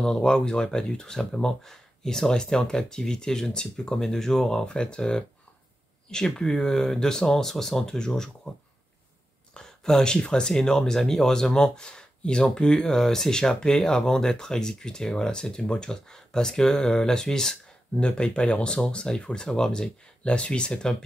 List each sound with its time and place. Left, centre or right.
0.0 s speech: centre
17.9 s speech: left
20.2 s speech: left